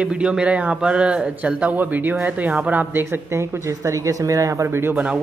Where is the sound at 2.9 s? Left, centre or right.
Right.